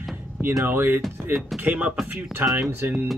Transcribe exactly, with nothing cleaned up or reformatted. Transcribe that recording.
You know, it, it came up a few times in